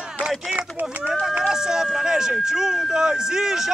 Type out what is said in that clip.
Vai, quem é do movimento agora sopra, né, gente? 1, 2 e já!